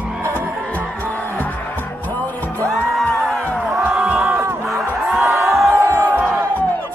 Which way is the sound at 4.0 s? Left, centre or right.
Centre.